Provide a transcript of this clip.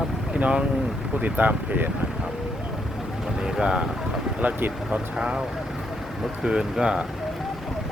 พี่น้องผู้ติดตามเพจนะครับ วันนี้ก็ทำภารกิจตอนเช้า เมื่อคืนก็